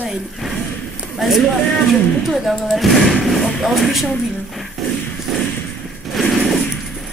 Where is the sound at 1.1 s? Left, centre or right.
Centre.